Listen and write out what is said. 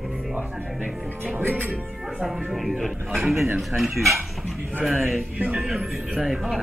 好，先跟你讲餐具，在。